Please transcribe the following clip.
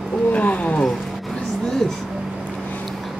Whoa, what is this?